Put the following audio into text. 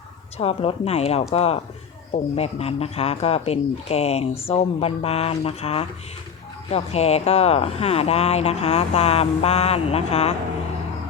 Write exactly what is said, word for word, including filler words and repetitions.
ชอบรสไหนเราก็ปรุงแบบนั้นนะคะ ก็เป็นแกงส้มบ้านๆนะคะ ดอกแคก็หาได้นะคะตามบ้านนะคะ